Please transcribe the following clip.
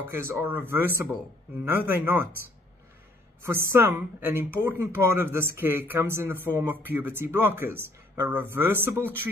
Blockers are reversible. No, they're not. For some, an important part of this care comes in the form of puberty blockers, a reversible treatment.